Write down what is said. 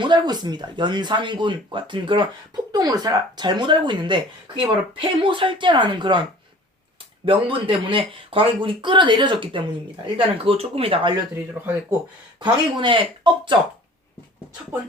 알고 있습니다. 연산군 같은 그런 폭동으로 잘못 알고 있는데 그게 바로 폐모살제라는 그런 명분 때문에 광해군이 끌어내려졌기 때문입니다. 일단은 그거 조금 이따 알려드리도록 하겠고, 광해군의 업적 첫 번째.